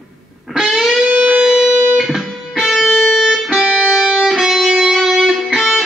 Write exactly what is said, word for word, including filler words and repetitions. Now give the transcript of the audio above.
(no speech)